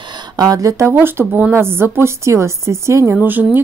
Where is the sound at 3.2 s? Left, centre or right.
Right.